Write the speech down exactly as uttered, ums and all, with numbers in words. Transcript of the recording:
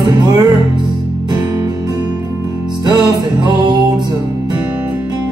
That works, stuff that holds up.